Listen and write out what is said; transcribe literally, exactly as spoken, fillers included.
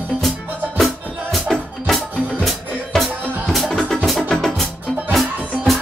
What's it put the light right before your eyes?